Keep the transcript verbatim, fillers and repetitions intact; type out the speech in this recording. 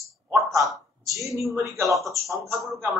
অর্থাৎ যে নিউমেরিক্যাল অর্থাৎ সংখ্যাগুলোকে আমরা।